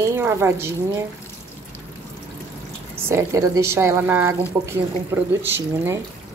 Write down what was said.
Bem lavadinha. Certo? Era deixar ela na água um pouquinho com o produtinho, né?